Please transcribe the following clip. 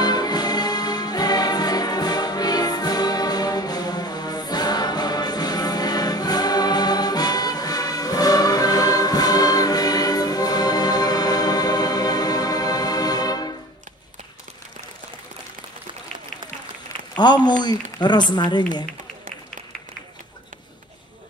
O mój rozmarynie.